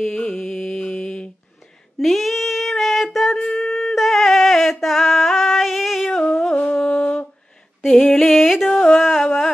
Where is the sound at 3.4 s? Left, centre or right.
Centre.